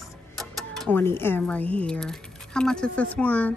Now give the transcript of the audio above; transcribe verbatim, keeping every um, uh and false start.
On the end right here. How much is this one?